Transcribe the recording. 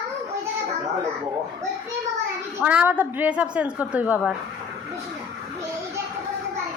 ওরা আবার তো dress up change করতে হইব আবার।